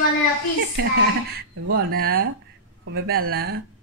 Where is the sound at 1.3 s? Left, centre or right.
Right.